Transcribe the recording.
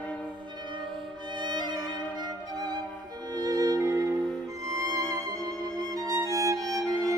(no speech)